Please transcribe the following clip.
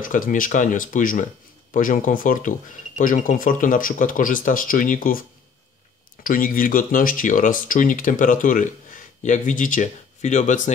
Przykład w mieszkaniu, spójrzmy, poziom komfortu. Poziom komfortu na przykład korzysta z czujników, czujnik wilgotności oraz czujnik temperatury. Jak widzicie, w chwili obecnej